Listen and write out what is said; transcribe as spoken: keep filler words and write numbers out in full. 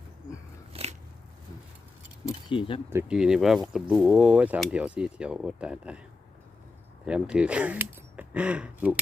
ขี้จัก ตะกี้นี่ว่ากระดูโอ้ยสามเถี่ยวสี่เถี่ยวโอ้ตายตาย แถมถือ ลูก